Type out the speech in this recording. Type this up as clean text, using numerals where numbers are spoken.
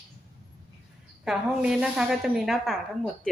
ค่ะห้องนี้นะคะก็จะมีหน้าต่างทั้งหมด